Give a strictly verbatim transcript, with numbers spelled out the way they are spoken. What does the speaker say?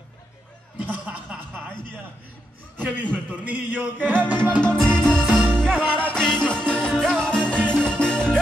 Vaya, que viva el tornillo, que viva el tornillo, que baratito, que baratito.